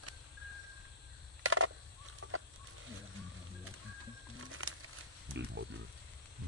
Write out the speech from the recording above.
និយាយមកទៀត។